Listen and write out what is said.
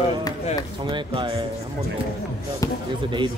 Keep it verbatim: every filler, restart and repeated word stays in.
정형외과에 한 번 더 해야 되고 그래서 내일.